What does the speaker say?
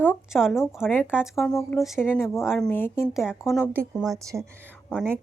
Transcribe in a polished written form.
হোক, চলো ঘরের কাজকর্মগুলো সেরে নেব। আর মেয়ে কিন্তু এখন অবধি ঘুমাচ্ছে, অনেক।